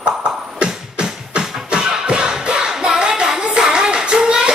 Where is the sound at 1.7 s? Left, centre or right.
Right.